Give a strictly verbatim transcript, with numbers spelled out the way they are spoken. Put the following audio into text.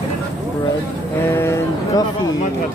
Bread and coffee.